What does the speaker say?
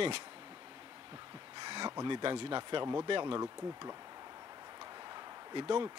On est dans une affaire moderne, le couple. Et donc,